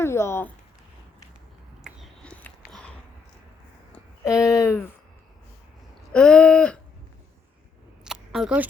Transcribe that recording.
Ya. Ev. Ev. Arkadaşlar.